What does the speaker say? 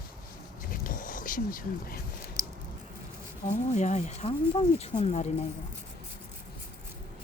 이렇게 톡 심어주는 거야. 야, 상당히 추운 날이네, 이거.